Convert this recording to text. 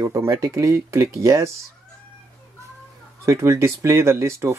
Automatically. Click yes. So it will display the list of